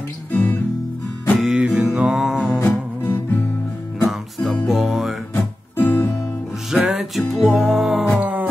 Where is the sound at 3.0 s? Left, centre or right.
Left.